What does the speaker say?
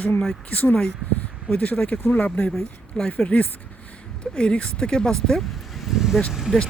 নাই, কিছু নাই, ওই দেশে থেকে কোনো লাভ নেই ভাই, লাইফের রিস্ক। তো এই রিস্ক থেকে বাঁচতে দেশ।